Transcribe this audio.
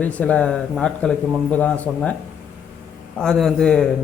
சில நாட்களுக்கு முன்பு தான் சொன்னேன். அது வந்து.